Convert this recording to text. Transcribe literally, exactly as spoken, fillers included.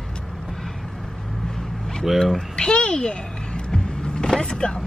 Well. Period. Let's go.